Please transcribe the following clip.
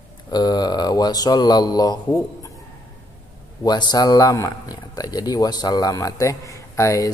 Wa sallallahu wasallama nyata. Jadi wasallama teh ay.